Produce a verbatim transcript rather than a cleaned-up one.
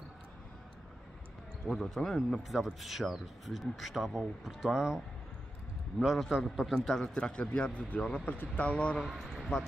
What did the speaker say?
O doutor não precisava de fechar, encostava o portão, melhor para tentar tirar cadeado, dizia, olha, a partir de tal hora vá.